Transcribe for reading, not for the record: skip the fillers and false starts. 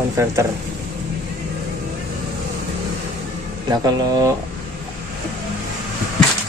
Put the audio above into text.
Converter. Nah, kalau